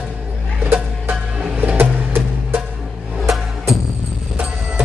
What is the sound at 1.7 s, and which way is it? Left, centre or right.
Music, right.